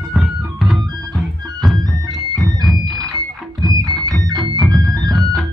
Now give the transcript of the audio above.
(no speech)